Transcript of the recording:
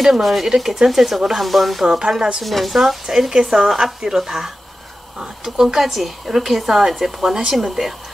기름을 이렇게 전체적으로 한번 더 발라주면서, 자, 이렇게 해서 앞뒤로 다 뚜껑까지 이렇게 해서 이제 보관하시면 돼요.